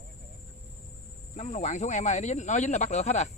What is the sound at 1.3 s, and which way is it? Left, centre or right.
Speech, left.